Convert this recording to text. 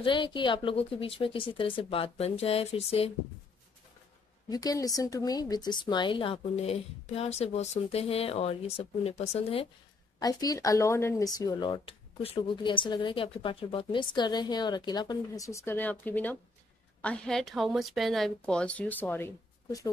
रहे हैं कि आप लोगों के बीच में किसी तरह से बात बन जाए फिर से। You can listen to me with smile, आप उन्हें प्यार से बहुत सुनते हैं और ये सब उन्हें पसंद है। I feel alone and miss you a lot. कुछ लोगों के लिए ऐसा लग रहा है कि आपके पार्टनर बहुत मिस कर रहे हैं और अकेलापन महसूस कर रहे हैं आपके बिना। I hate how much pain I cause you, sorry. कुछ लोग।